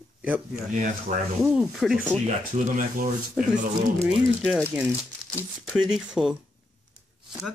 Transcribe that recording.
Yep. Yeah. Yeah, that's Grandal. Ooh, pretty full. So you got two of the Meklords and Look at this another Road Warrior. Dragon. It's pretty full.